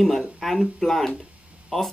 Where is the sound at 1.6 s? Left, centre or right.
Centre.